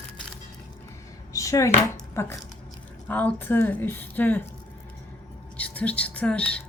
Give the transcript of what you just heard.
Şöyle bak, altı üstü çıtır çıtır.